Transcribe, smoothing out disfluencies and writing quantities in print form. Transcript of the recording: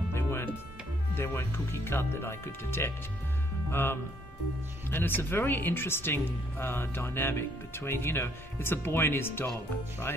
They weren't cookie cut that I could detect. And it's a very interesting dynamic between, you know, it's a boy and his dog, right?